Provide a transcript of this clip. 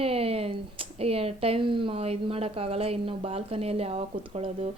Time ಇದು ಮಾಡೋಕ್ಕಾಗಲ್ಲ, ಇನ್ನು ಬಾಲ್ಕನಿಯಲ್ಲಿ ಯಾವಾಗ ಕೂತ್ಕೊಳ್ಳೋದು.